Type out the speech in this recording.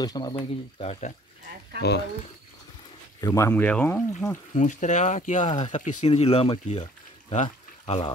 Hoje tomar banho aqui de tarde, tá? Ó. Eu mais mulher vamos estrear aqui, ó, essa piscina de lama aqui, ó. Tá? Olha lá, ó.